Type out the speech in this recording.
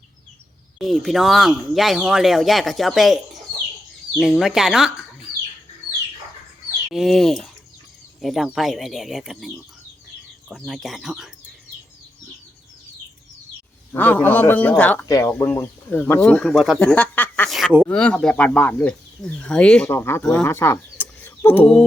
นี่พี่น้อง ยายห่อแล้ว ยายก็จะเอาไปนึ่งเนาะจ้าเนาะ นี่ ยายดังไฟไว้แล้ว ยายก็นึ่งก่อนเนาะจ้าเนาะ เอามาเบิ่งเบิ่งเถาะ แกะออกเบิ่งเบิ่ง มันสุกคือบ่ทันสุก โอ้ เอาแบบบ้านๆ เลย เฮ้ย บ่ต้องหาถ้วยหาชาม โอ้โห